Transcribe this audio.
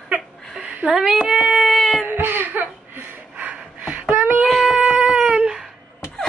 Let me in! Let me in!